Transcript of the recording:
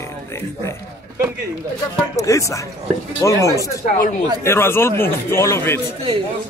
It's almost. Almost. It was almost all of it.